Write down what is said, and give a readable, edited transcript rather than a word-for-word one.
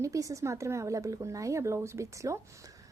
Pieces మాత్రమే అవైలబుల్గా ఉన్నాయి ఆ బ్లౌజ్ బిట్స్లో.